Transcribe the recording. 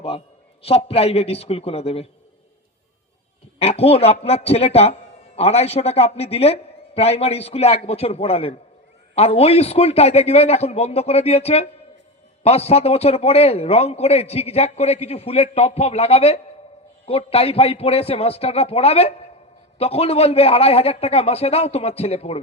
সব private school করে দেবে। এখন আপনার ছেলেটা 250 টাকা আপনি দিলেন, প্রাইমারি স্কুলে এক বছর পড়ালেন, আর ওই স্কুলটাই দেখবেন এখন বন্ধ করে দিয়েছে। 5-7 বছর পরে রং করে ঝিকঝ্যাক করে কিছু ফুলের টপ ফপ লাগাবে, কোট টাই ফাই পরে এসে মাস্টাররা পড়াবে, তখন বলবে 2500 টাকা মাসে দাও, তোমার ছেলে পড়বে।